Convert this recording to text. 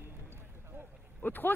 Au trop.